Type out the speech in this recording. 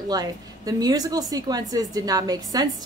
Life. The musical sequences did not make sense.